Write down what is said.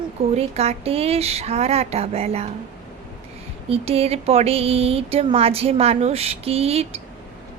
করে কাটে সারাটা বেলা। ইটের পরে ইট, মাঝে মানুষ কীট।